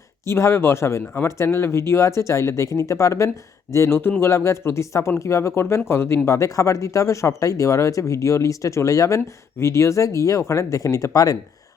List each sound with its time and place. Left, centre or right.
0.3 s speech: left